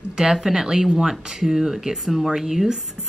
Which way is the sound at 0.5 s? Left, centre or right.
Centre.